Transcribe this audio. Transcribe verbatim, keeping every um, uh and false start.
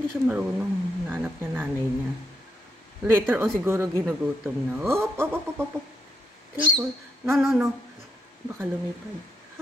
Hindi siya marunong. Nanap niya nanay niya. Later on siguro ginugutom na. Op, op, op, op, op, op. Careful. No, no, no. Baka lumipad.